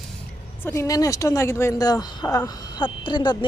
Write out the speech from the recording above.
So ನಿನ್ನೆನೇ ಎಷ್ಟೊಂದು ಆಗಿದ್ವು, ಒಂದು 10ರಿಂದ 15.